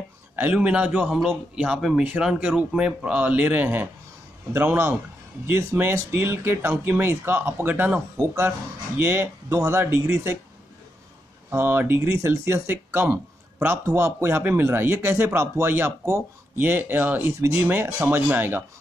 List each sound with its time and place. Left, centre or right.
0.4 s a man's voice: centre
1.8 s speech: centre
2.0 s speech: centre
4.6 s speech: right
11.5 s speech: right